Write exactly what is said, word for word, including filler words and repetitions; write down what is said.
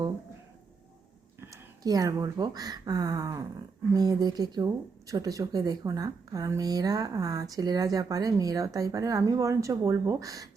কী আর বলবো, মেয়েদেরকে কেউ ছোটো চোখে দেখো না, কারণ মেয়েরা, ছেলেরা যা পারে মেয়েরাও তাই পারে। আমি বরঞ্চ বলবো।